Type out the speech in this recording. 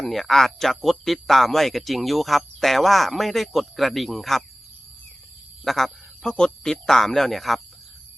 เนี่ยอาจจะกดติดตามไว้ก็จริงอยู่ครับ แต่ว่าไม่ได้กดกระดิ่งครับ นะครับพอกดติดตามแล้วเนี่ยครับ